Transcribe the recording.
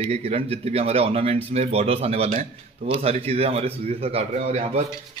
किरण, जितने भी हमारे ऑर्नामेंट्स में बॉर्डर्स आने वाले हैं तो वो सारी चीज़ें हमारे सुधीर सर काट रहे हैं। और यहाँ पर।